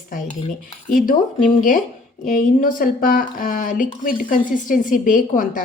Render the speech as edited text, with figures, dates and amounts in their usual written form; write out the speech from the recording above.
ಇದ್ದೀನಿ. ಇದು ನಿಮಗೆ ಇನ್ನೂ ಸ್ವಲ್ಪ ಲಿಕ್ವಿಡ್ ಕನ್ಸಿಸ್ಟೆನ್ಸಿ ಬೇಕು ಅಂತ.